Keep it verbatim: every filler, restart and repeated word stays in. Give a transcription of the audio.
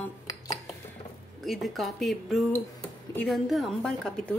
இது copy Bru, இது வந்து அம்பாள் காப்பி தூள்.